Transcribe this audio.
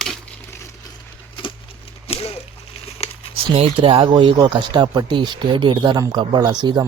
ಸ್ನೇಹಿತರೆ, ಆಗೋ ಈಗೋ ಕಷ್ಟಪಟ್ಟು ಇಷ್ಟು ಏಡಿ ಹಿಡ್ದ ನಮ್ಮ ಕಬ್ಬಾಳ ಸೀದಾ.